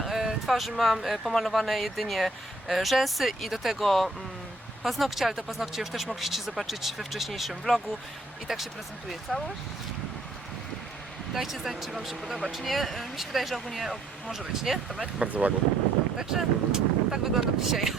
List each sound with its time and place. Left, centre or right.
0.0 s speech: centre
9.3 s speech: centre
11.3 s speech: centre
15.0 s speech: right
16.1 s speech: centre